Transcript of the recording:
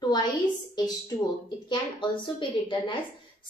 Twice H2O. It can also be written as